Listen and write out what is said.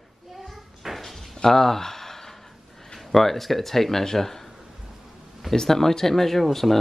Yeah. Right, let's get the tape measure. Is that my tape measure or someone